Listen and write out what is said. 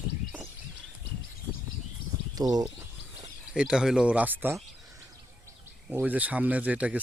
তো এটা হইলো রাস্তা, ওই যে সামনে যেটা।